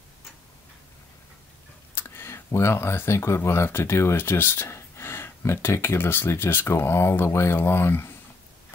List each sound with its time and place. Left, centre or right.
2.0 s speech: left